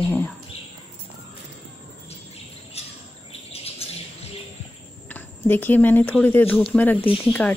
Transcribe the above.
हैं। देखिए, मैंने थोड़ी देर धूप में रख दी थी काट।